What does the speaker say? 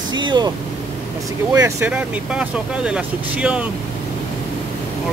Vacío. Así que voy a cerrar mi paso acá de la succión.